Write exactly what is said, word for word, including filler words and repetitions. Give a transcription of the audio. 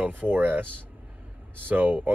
On four S. So on